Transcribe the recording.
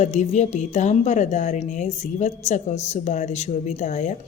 Divya పీతాంబరధారిణే Srivatsa కౌస్తుభాది శోభితాయ.